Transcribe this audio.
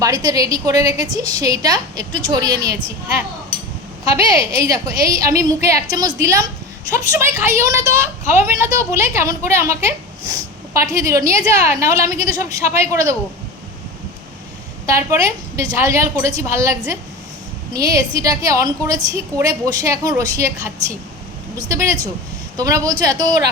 বাড়িতে রেডি করে রেখেছি, সেইটা একটু ছড়িয়ে নিয়েছি। হ্যাঁ খাবে? এই দেখো, এই আমি মুখে এক চামচ দিলাম, সবসময় খাইও না তো, খাওয়াবে না তো বলে কেমন করে আমাকে পাঠিয়ে দিল, নিয়ে যা, না হলে আমি কিন্তু সব সাফাই করে দেবো। তারপরে বেশ ঝাল ঝাল করেছি, ভাল লাগছে। নিয়ে এসিটাকে অন করেছি, করে বসে এখন রসিয়ে খাচ্ছি। বুঝতে পেরেছো? তোমরা বলছো এত।